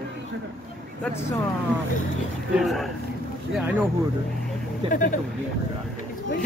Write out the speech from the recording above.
That's, yeah, I know who it is. Can't think of the name.